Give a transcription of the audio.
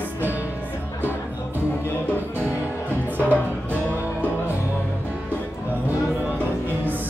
Steza na druge kritici da urade.